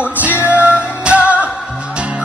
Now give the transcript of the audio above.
Chiang la.